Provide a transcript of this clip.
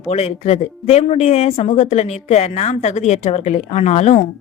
போல இருக்கிறது. தேவனுடைய சமூகத்துல நிற்க நாம் தகுதியற்றவர்களே. ஆனாலும்